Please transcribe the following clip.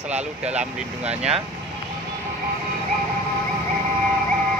Selalu dalam lindungannya.